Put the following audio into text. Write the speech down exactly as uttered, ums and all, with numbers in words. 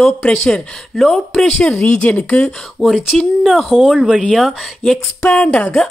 Low pressure low pressure ரீஜனுக்கு ஒரு சின்ன whole வழியாக எக்ஸ்பேண்ட் ஆக.